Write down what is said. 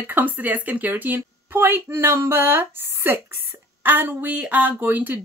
It comes to their skincare routine. Point number 6, and we are going to